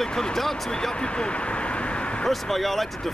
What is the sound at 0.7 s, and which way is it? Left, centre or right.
Speech, centre.